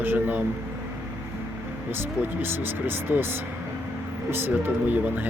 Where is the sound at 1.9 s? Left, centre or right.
Right.